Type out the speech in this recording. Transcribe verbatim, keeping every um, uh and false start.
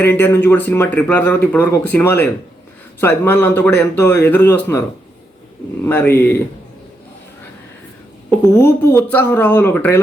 ఎన్టీఆర్ నుంచి కూడా cinema triple R తర్వాత ఇప్పటివరకు ఒక సినిమా లేదు. సో అభిమానులంతా కూడా ఎంతో ఎదురు చూస్తున్నారు. మరి ఒక ఊపు, ఉత్సాహం రావాలి ఒక ట్రైలర్.